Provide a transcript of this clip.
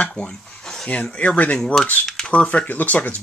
One, and everything works perfect. It looks like it's